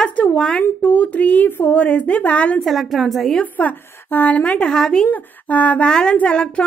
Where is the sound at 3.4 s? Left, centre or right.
Left.